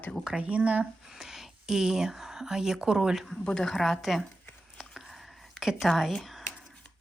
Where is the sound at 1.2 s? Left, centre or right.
Centre.